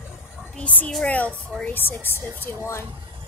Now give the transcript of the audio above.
BC Rail 4651.